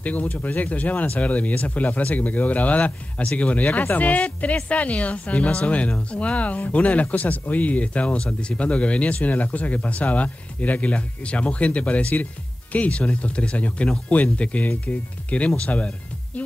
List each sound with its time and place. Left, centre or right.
0.0 s speech: left